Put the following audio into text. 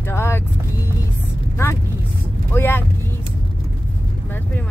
Ducks, geese. Not geese. Oh yeah, geese. That's pretty much.